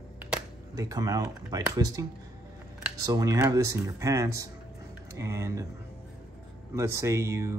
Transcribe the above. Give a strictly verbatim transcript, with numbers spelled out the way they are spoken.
They come out by twisting. So when you have this in your pants, and let's say you